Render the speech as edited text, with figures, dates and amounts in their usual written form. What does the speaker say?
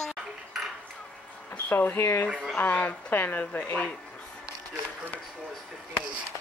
So here's Planet of the Apes. The perfect score is 15.